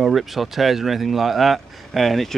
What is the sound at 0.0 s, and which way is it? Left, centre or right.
Speech, centre.